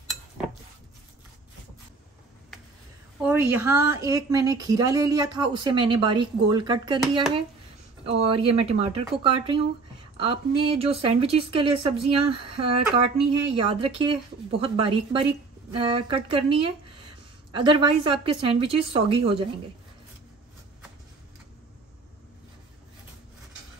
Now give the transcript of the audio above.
और यहाँ एक मैंने खीरा ले लिया था, उसे मैंने बारीक गोल कट कर लिया है। और ये मैं टमाटर को काट रही हूँ। आपने जो सैंडविचेस के लिए सब्जियाँ काटनी है, याद रखिए बहुत बारीक बारीक कट करनी है, अदरवाइज़ आपके सैंडविचेस सॉगी हो जाएंगे।